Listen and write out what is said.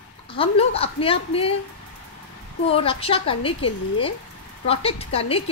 हम लोग अपने अपने को रक्षा करने के लिए, प्रोटेक्ट करने के।